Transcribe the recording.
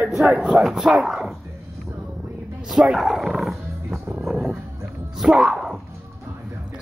Straight, straight, straight. Straight. Straight.